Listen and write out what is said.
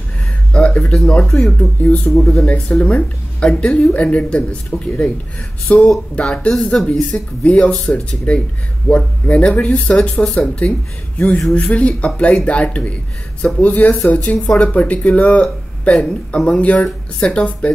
If it is not true, you used to go to the next element until you ended the list. Okay, right. So that is the basic way of searching, right? Whenever you search for something, you usually apply that way. Suppose you are searching for a particular pen among your set of pens.